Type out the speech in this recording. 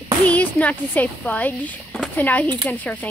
He used not to say fudge, so now he's going to start saying.